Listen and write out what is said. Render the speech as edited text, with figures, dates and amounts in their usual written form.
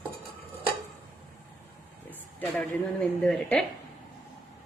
Just അതവിടെ നിന്ന് വെന്ത് വരട്ടെ.